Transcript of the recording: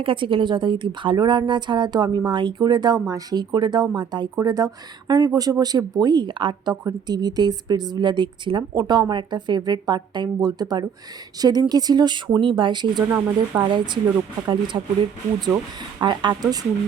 কাছে গেলে যথারীতি ভালো রান্না ছাড়া তো আমি মা এই করে দাও, মা সেই করে দাও, মা তাই করে দাও। আর আমি বসে বসে বই আর তখন টিভিতে স্প্লিটসভিলা দেখছিলাম। ওটাও আমার একটা favourite part time বলতে পারো। সেদিনকে ছিল শনিবার, সেই জন্য আমাদের পাড়ায় ছিল রক্ষাকালী ঠাকুরের পুজো। আর এত সুন্দর।